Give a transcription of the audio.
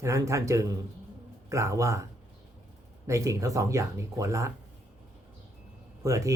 ฉะนั้นท่านจึง กล่าวว่า ในสิ่งทั้งสองอย่างนี้ควรละ เพื่อที่